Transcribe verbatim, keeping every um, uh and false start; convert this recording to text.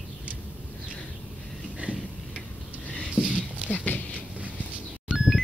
Так.